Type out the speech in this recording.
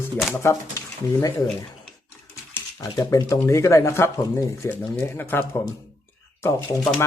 เสียบนะครับ มีไหมเอ่ย อาจจะเป็นตรงนี้ก็ได้นะครับ ผมนี่เสียบตรงนี้นะครับ ผม ก็คงประมาณ